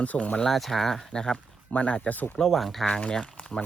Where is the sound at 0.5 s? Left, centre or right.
Centre.